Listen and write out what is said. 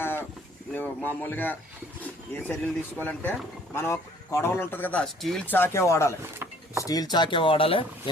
నువ్వు మామూలుగా ఏ చర్యలు తీసుకోవాలంటే మనం కొడవలు ఉంటుంది కదా, స్టీల్ చాకే వాడాలి, స్టీల్ చాకే వాడాలి.